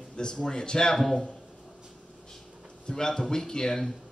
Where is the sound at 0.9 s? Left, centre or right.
Centre.